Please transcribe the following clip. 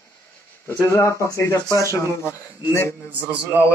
То цей запах, це йде першим, не зрозуміло.